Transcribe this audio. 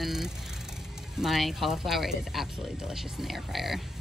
My cauliflower, it is absolutely delicious in the air fryer.